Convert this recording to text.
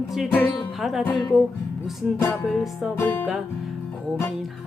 편지를 받아들고 무슨 답을 써볼까 고민하다.